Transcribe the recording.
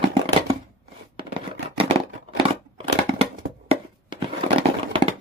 (no speech)